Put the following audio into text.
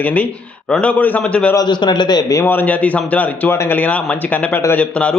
జరిగింది. రెండో కోడికి సంబంధించిన వివరాలు చూసుకున్నట్లయితే భీమవరం జాతికి సంబంధించిన రిచ్ వాటం కలిగిన మంచి కన్నెపేటగా చెప్తున్నారు.